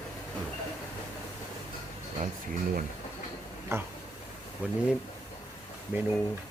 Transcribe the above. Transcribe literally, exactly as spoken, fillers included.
ร้านสีนวล อ้าว วันนี้ เมนู